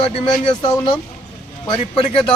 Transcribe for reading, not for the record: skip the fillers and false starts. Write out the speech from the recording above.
Demand చేస్తూ ఉన్నాం. మరి ఇప్పటికే.